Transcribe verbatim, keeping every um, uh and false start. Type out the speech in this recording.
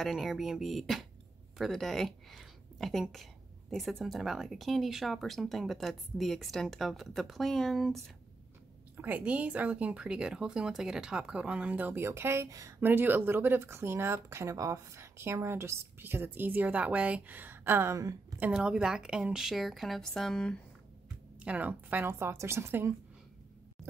At an Airbnb for the day. I think they said something about like a candy shop or something, but that's the extent of the plans. Okay, these are looking pretty good. Hopefully once I get a top coat on them, they'll be okay. I'm gonna do a little bit of cleanup kind of off camera just because it's easier that way. Um, and then I'll be back and share kind of some, I don't know, final thoughts or something.